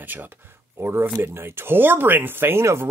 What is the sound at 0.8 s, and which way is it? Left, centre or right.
Speech, right.